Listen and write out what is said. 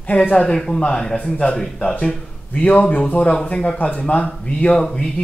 패자들뿐만 아니라 승자도 있다. 즉 위협 요소라고 생각하지만 위협 위기.